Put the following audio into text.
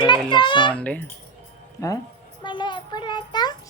వెళ్ళొస్తామండి. మనం ఎప్పుడు వెళ్తాం?